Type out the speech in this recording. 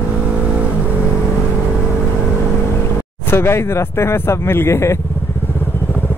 So guys रास्ते में सब मिल गए।